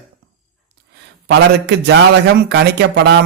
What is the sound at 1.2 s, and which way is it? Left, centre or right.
A man's voice, right.